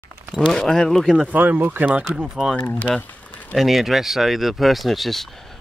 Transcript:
Well, I had a look in the phone book and I couldn't find any address, so the person has just